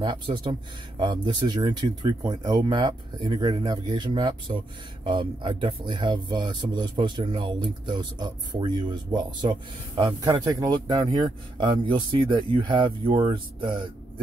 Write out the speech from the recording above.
Map system. This is your Entune 3.0 map, integrated navigation map. So I definitely have some of those posted, and I'll link those up for you as well. So kind of taking a look down here, you'll see that you have your